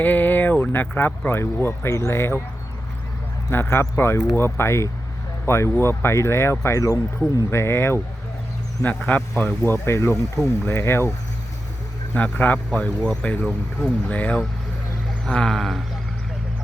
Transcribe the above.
วนะครับ ปล่อยวัวไปแล้ว นะครับ ปล่อยวัวไป ปล่อยวัวไปแล้วไปลงทุ่งแล้ว นะครับ ปล่อยวัวไปลงทุ่งแล้ว นะครับ ปล่อยวัวไปลงทุ่งแล้ว